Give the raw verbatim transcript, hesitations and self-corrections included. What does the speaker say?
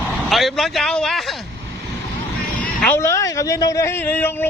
เอาเอ็มร้อยจะเอาวะ เอาเลยกับยายนงเดี๋ยวให้ยายนงลง.